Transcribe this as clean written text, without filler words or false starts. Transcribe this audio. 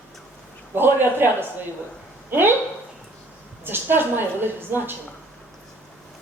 Во главі отряда своего. М? Це ж теж має велике значення.